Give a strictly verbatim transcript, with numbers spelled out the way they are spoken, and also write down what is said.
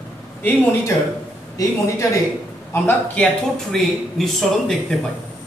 এই মনিটর এই মনিটরে আমরা ক্যাথোড রে নিঃসরণ দেখতে পাই।